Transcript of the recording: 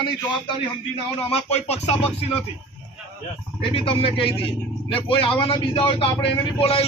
જવાબદારી સમજીને આવવાનું. આમાં કોઈ પક્ષાપક્ષી નથી, એ બી તમને કહી દઈએ. ને કોઈ આવવાના બીજા હોય તો આપણે એને બી બોલાવી.